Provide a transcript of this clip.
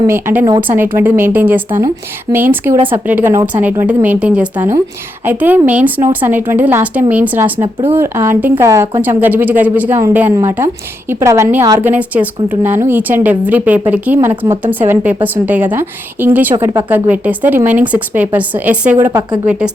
అంటే నోట్స్ అనేటువంటిది మెయింటైన్ చేస్తాను. మెయిన్స్కి కూడా సపరేట్గా నోట్స్ అనేటువంటిది మెయింటైన్ చేస్తాను. అయితే మెయిన్స్ నోట్స్ అనేటువంటిది last time mains రాసినప్పుడు అంటే ఇంకా కొంచెం గజిబిజి గజిబిజిగా ఉండే అనమాట. ఇప్పుడు అవన్నీ ఆర్గనైజ్ చేసుకుంటున్నాను. Each and every పేపర్కి మనకు మొత్తం 7 పేపర్స్ ఉంటాయి కదా. ఇంగ్లీష్ ఒకటి పక్కకు పెట్టేస్తే remaining 6 papers, SA కూడా పక్కకు పెట్టేస్తే.